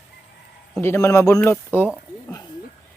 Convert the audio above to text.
Hindi naman mabunlot, oh.